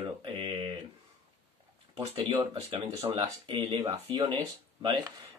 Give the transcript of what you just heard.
Posterior, básicamente son las elevaciones, ¿vale?